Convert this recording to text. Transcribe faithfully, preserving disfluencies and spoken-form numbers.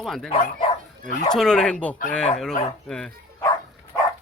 안 되네요. 예, 육천 원의 행복. 예, 여러분. 예.